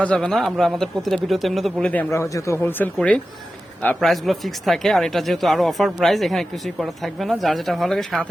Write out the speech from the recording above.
যাবে না। আমরা আমাদের প্রতিটা ভিডিওতে এমনি তো বলে দিই, আমরা যেহেতু হোলসেল করি, প্রাইসগুলো ফিক্স থাকে। আর এটা যেহেতু আরো অফার প্রাইস, এখানে কিছুই করা থাকবে না। যার যেটা ভালো লাগে সাথে।